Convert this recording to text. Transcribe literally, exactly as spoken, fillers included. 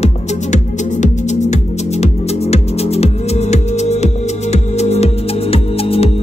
(no speech)